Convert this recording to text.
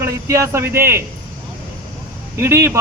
ಇತಿಹಾಸವಿದೆ. ಇಡೀ.